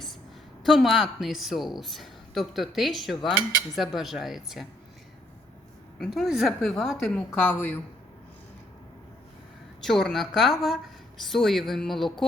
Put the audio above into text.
Томатний соус, тобто те, що вам забажається. Ну і запиватиму кавою. Чорна кава з соєвим молоком.